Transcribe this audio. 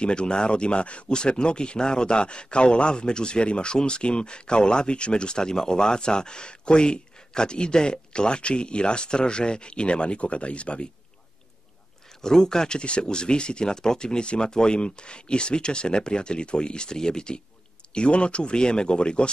Među narodima, usred mnogih naroda, kao lav među zvjerima šumskim, kao lavić među stadima ovaca, koji kad ide tlači i rastrže i nema nikoga da izbavi. Ruka će ti se uzvisiti nad protivnicima tvojim i svi će se neprijatelji tvoji istrijebiti. I u ono ću vrijeme, govori Gospod,